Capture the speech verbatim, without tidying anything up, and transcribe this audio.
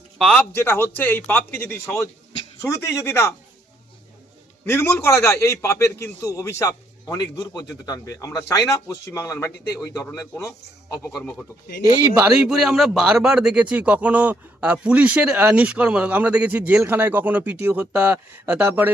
পাপ যেটা হচ্ছে, এই পাপকে যদি সহজ শুরুতেই যদি না নির্মূল করা যায়, এই পাপের কিন্তু অভিশাপ অনেক দূর পর্যন্ত টানবে। আমরা চাই না পশ্চিমবাংলার মাটিতে ওই ধরনের কোনো অপকর্ম ঘটুক। এই বারুইপুরে আমরা বারবার দেখেছি কখনো আহ, পুলিশের আহ, নিষ্কর্ম, আমরা দেখেছি জেলখানায় কখনো পিটিয়ে হত্যা, আহ, তারপরে।